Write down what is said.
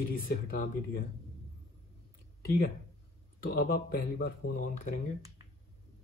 Series से हटा भी दिया है, ठीक है। तो अब आप पहली बार फ़ोन ऑन करेंगे।